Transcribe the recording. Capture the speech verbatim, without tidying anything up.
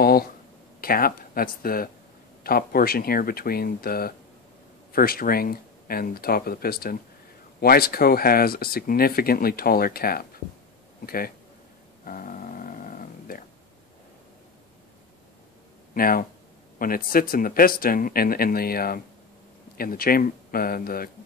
Cap, that's the top portion here between the first ring and the top of the piston. Wiseco has a significantly taller cap. Okay, uh, there. Now, when it sits in the piston, in in the um, in the chamber, uh, the